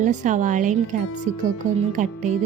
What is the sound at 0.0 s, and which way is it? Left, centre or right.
A woman's voice, right.